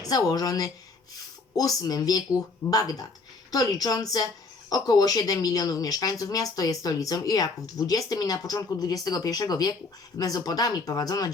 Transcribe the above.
Założony w VIII wieku Bagdad. To liczące około 7 milionów mieszkańców miasto jest stolicą Iraku. W XX i na początku XXI wieku w Mezopotamii prowadzono